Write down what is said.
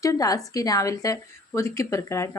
Task രാവിലത്തെ ഒതുക്കിപ്പെറുക്കലാട്ടോ.